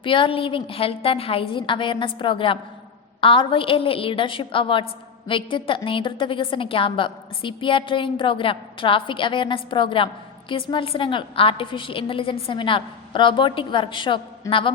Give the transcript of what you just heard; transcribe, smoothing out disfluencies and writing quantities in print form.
Pure Living health and hygiene awareness programme, RYLA leadership awards, വ്യക്തിത്വ നേതൃത്വ വികസന camp, CPR training programme, traffic awareness programme, quiz മത്സരങ്ങൾ, artificial intelligence seminar, robotic workshop, നവ.